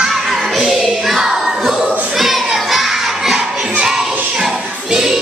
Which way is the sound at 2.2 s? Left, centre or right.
Centre.